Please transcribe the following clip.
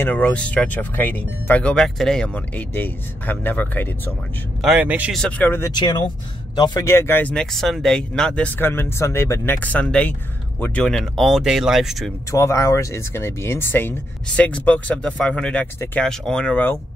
In a row stretch of kiting. If I go back today, I'm on 8 days. I have never kited so much. All right, make sure you subscribe to the channel. Don't forget, guys, next Sunday, not this coming Sunday, but next Sunday, we're doing an all-day live stream. 12 hours is going to be insane. 6 books of the 500X to cash all in a row.